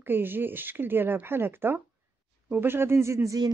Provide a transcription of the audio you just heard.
كيجي الشكل ديالها بحال هكذا. وباش غادي نزيد نزين.